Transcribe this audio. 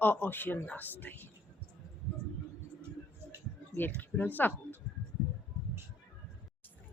O 18. Wielki Brat Zachód.